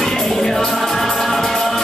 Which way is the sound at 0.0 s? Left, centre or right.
Centre.